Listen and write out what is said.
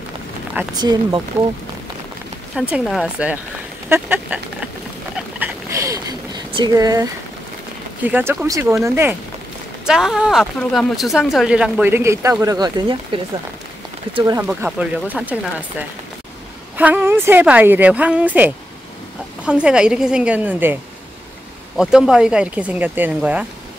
아침 먹고 산책 나왔어요. 지금 비가 조금씩 오는데 저 앞으로 가면 주상절리랑 뭐 이런 게 있다고 그러거든요. 그래서 그쪽을 한번 가보려고 산책 나왔어요. 황새바위래. 황새. 황새가 이렇게 생겼는데 어떤 바위가 이렇게 생겼다는 거야?